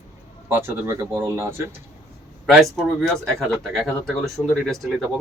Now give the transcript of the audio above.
5 হাতের একটা বড় ওড়না আছে। প্রাইস পড়বে ভিউয়ার্স 1000 টাকা। 1000 টাকা হলে সুন্দর এই ড্রেসটা নিতে পারবেন।